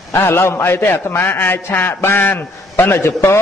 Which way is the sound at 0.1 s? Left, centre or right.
Left.